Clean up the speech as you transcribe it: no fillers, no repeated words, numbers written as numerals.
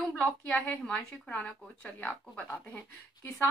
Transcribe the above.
क्यों ब्लॉक किया है हिमांशी खुराना को, चलिए आपको बताते हैं। किसान।